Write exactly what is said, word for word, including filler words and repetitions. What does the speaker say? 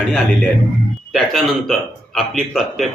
आलेले आहेत. त्याच्यानंतर आपली प्रत्येक.